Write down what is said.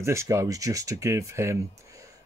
This guy was just to give him